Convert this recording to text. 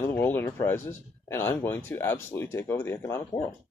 Of the World Enterprises, and I'm going to absolutely take over the economic world.